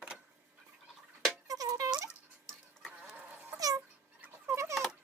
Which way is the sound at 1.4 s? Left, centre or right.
Right.